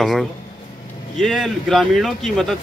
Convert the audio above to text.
ये ग्रामीणों की मदद।